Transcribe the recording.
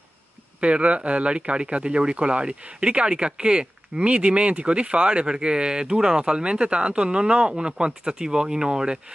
per la ricarica degli auricolari. Ricarica che mi dimentico di fare perché durano talmente tanto, non ho un quantitativo in ore.